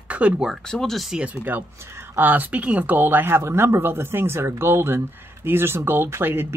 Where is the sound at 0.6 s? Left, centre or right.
Centre.